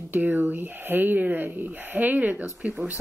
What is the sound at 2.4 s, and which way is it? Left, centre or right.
Speech, centre.